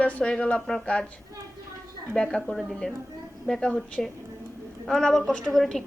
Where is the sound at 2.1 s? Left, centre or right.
Centre.